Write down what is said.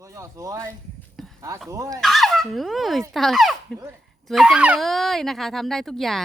ตัวย่อสวย ขาสวย อุ้ย สวยจังเลยนะคะทำได้ทุกอย่าง